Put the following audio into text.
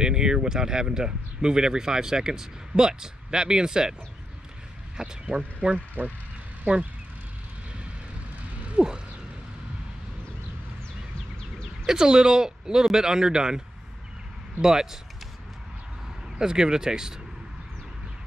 In here without having to move it every 5 seconds. But that being said, hot, warm, warm, warm, warm. Whew. It's a little bit underdone, but let's give it a taste.